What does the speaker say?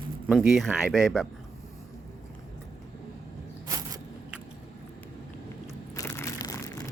บางทีหายไปแบบ